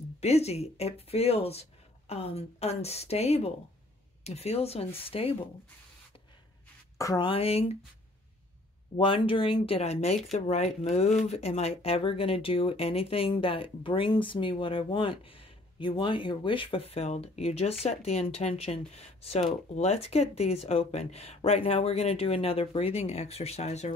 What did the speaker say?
busy. It feels unstable. It feels unstable. Crying, wondering, did I make the right move? Am I ever going to do anything that brings me what I want? You want your wish fulfilled. You just set the intention. So let's get these open. Right now, we're going to do another breathing exercise.